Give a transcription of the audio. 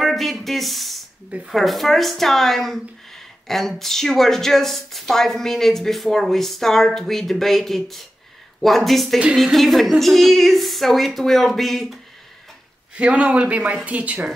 Did this before. Her first time, and she was just 5 minutes before we start. We debated what this technique even is, so it will be... Fiona will be my teacher.